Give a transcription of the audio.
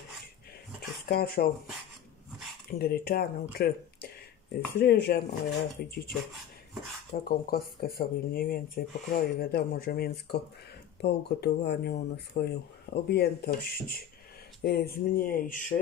Czy z kaszą gryczaną, czy z ryżem. O, ja widzicie, taką kostkę sobie mniej więcej pokroję. Wiadomo, że mięsko po ugotowaniu ono swoją objętość zmniejszy.